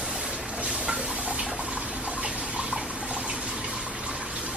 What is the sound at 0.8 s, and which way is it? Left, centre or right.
Water, right.